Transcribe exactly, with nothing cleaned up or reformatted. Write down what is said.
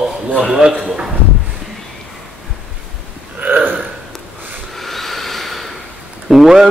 الله أكبر.